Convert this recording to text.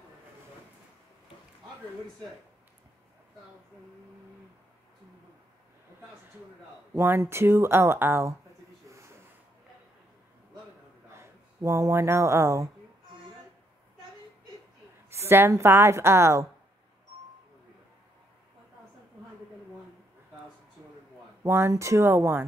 Andre, what do you say? $1,200. 1200. Tanisha, what do you say? $1,100. 1100. Thank you. Karina? 750. 750. 1,201. 1,201. 1201.